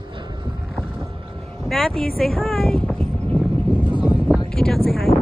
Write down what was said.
Matthew, say hi. Okay, don't say hi.